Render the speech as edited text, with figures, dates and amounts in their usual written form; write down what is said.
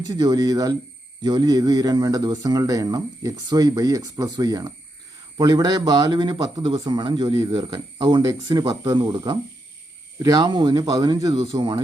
ജോലി ചെയ്താൽ ജോലി ചെയ്തു തീരാൻ വേണ്ട ദിവസങ്ങളുടെ എണ്ണം XY by X plus Y ആണ്. അപ്പോൾ ഇവിടെ ബാലുവിന് 10 ദിവസം വേണം ജോലി ചെയ്ത് തീർക്കാൻ. അതുകൊണ്ട് എക്സിന് 10 എന്ന് കൊടുക്കാം. രാമുവിന് 15 ദിവസവുമാണ്.